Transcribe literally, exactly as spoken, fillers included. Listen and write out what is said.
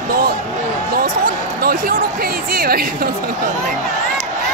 너, 너, 너 성, 너 히어로 페이지? 막 이러면서 그러네.